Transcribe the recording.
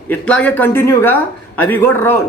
ఇట్లాగే కంటిన్యూగా అవి కూడా రావు.